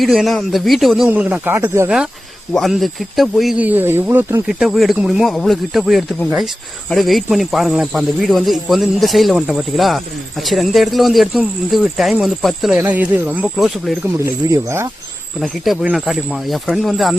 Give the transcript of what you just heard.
வீடு ஏன்னா அந்த வீட்டை வந்து உங்களுக்கு நான் காட்டுறதுக்காக அந்த கிட்ட போய் எவ்வளோ தூரம் கிட்ட போய் எடுக்க முடியுமோ அவ்வளோ கிட்ட போய் எடுத்துப்போம் கைஸ். அப்படியே வெயிட் பண்ணி பாருங்களேன். இப்போ அந்த வீடு வந்து இப்போ வந்து இந்த சைடில் வந்துட்டேன் பார்த்தீங்களா? சரி, அந்த இடத்துல வந்து எடுத்தும் வந்து டைம் வந்து பத்தல. ஏன்னா இது ரொம்ப க்ளோஸ் அப்பில் எடுக்க முடியல வீடியோவை. இப்போ நான் கிட்ட போய் நான் காட்டிப்போம். என் ஃப்ரெண்ட் வந்து அந்த